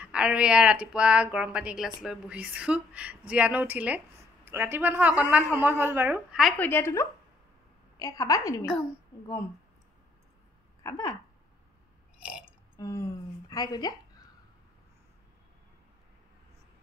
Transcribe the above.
আৰু এয়া ৰাতিপুৱা গৰম পানী এগিলাচ লৈ বহিছোঁ। জিয়ানো উঠিলে। ৰাতিপুৱা নহয়, অকণমান সময় হ'ল বাৰু। হাই কৈ দিয়া ধুনু। এ খাবা নি তুমি? গম খাবা? হাই কৈ দিয়া।